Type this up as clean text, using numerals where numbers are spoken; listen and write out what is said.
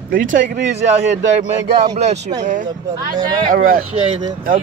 You take it easy out here, Dirt, man. God bless you, man. Thank you, little brother, man. I appreciate it. All right.